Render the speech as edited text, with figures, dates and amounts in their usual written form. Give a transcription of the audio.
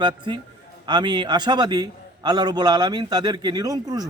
প্রার্থী। আমি আশাবাদী আল্লাহ রব্বুল আলামিন তাদেরকে নিরঙ্কুশ।